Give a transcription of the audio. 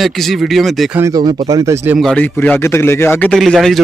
किसी वीडियो में देखा नहीं तो हमें पता नहीं था, इसलिए हम गाड़ी पूरी आगे तक ले गए। आगे तक ले जाने की।